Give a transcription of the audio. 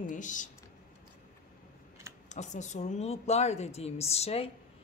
Aslında sorumluluklar dediğimiz şey.